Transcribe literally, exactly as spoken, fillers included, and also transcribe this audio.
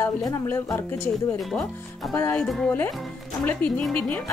നമ്മൾ വർക്ക് ചെയ്ത് വരുമ്പോൾ. അപ്പോൾ അതാ ഇതുപോലെ നമ്മൾ പിന്നെയും പിന്നെയും.